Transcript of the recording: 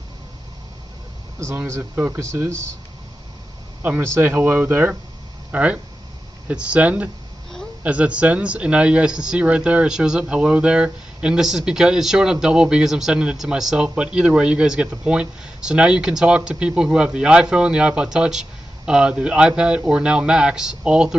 As long as it focuses, I'm going to say hello there. All right, hit send as that sends, and now you guys can see right there it shows up hello there. And this is because it's showing up double because I'm sending it to myself, but either way you guys get the point. So now you can talk to people who have the iPhone, the iPod Touch, the iPad, or now Macs, all through.